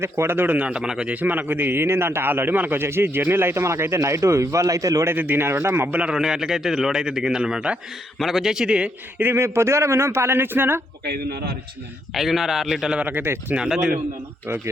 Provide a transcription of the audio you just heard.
కోడదూడు ఉందంట మనకు వచ్చేసి. మనకు ఇది ఈనిందంటే ఆల్రెడీ. మనకు వచ్చేసి జర్నీలో అయితే మనకైతే నైట్ ఇవాళ అయితే లోడ్ అయితే దిగినమాట. మబ్బుల 2 గంటలకైతే లోడ్ అయితే దిగిందనమాట. మనకు వచ్చేసి ఇది మీ పొద్దుగాల మినిమం పాలన ఇచ్చిందన్న? ఒక 5.5 6 ఇచ్చిందన్న. 5.5 6 లీటర్ల వరకు అయితే ఇస్తుందంట. ఉందన్న. ఓకే.